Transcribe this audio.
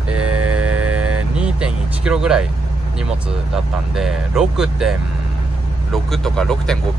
2.1キロぐらい荷物だったんで、6.6とか6.5。